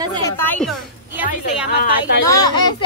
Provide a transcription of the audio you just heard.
Taylor. Y así se llama Taylor. No,